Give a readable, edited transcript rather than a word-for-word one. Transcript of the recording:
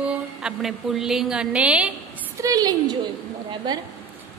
આપણે પુલ્લિંગ અને સ્ત્રીલિંગ જોયું, બરાબર?